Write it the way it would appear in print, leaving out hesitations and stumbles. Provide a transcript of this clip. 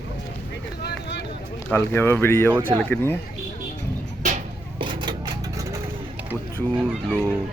কালকে আবার বেরিয়ে যাবো ছেলেকে নিয়ে। প্রচুর লোক।